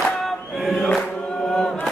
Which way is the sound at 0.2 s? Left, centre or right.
Centre.